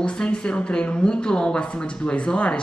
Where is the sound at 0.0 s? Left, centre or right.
Left.